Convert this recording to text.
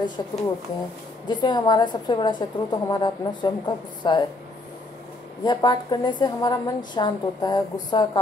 शत्रु होते हैं, जिसमें हमारा सबसे बड़ा शत्रु तो हमारा अपना स्वयं का गुस्सा है। यह पाठ करने से हमारा मन शांत होता है, गुस्सा।